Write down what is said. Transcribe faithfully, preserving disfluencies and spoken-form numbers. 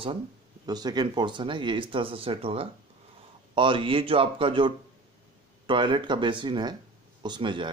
जो second portion है ये इस तरह से सेट होगा और ये जो आपका जो टॉयलेट का बेसिन है उसमें जाएगा।